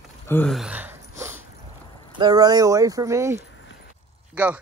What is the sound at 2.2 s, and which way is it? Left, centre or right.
Speech, centre.